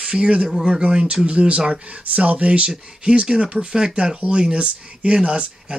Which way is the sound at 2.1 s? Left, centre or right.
Right.